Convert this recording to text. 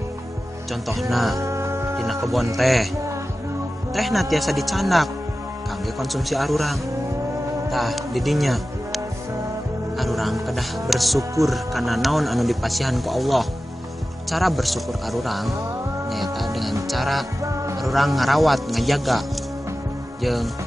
Contohna dina kebon teh, tehna tiasa dicandak kangge konsumsi arurang. Tah, didinya arurang kedah bersyukur karena naon anu dipasihan ku Allah. Cara bersyukur arurang nyaeta dengan cara arurang ngarawat, ngajaga jeung.